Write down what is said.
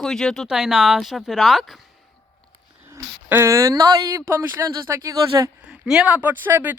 Idzie tutaj na szafy rak. No i pomyślałem coś takiego, że nie ma potrzeby.